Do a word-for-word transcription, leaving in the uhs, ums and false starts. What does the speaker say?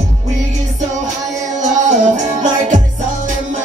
We get so high in love, like I.